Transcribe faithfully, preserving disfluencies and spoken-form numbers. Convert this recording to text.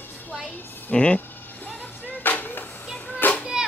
Twice. Mm-hmm. Come on upstairs, baby. Yeah, come on.